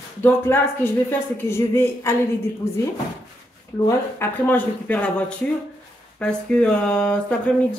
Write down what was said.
Donc là, ce que je vais faire, c'est que je vais aller les déposer. Loan. Après, moi, je récupère la voiture. Parce que cet après-midi,